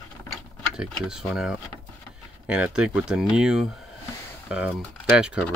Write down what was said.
Take this one out. And I think with the new dash cover,